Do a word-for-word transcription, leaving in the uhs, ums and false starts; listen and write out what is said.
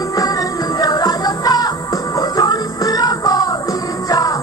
들을 능멸하였다. 모조리 쓸어버리자.